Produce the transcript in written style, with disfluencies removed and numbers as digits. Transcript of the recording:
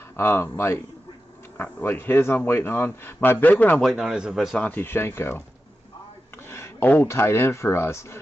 Like his I'm waiting on. My big one I'm waiting on is a Vasanti Shenko. Old tight end for us.